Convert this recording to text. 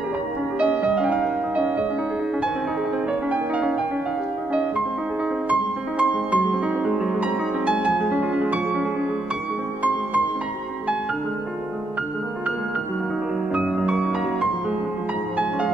(no speech)